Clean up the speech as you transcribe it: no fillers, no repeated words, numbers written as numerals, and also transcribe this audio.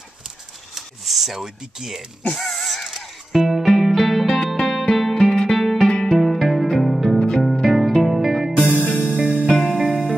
And so it begins.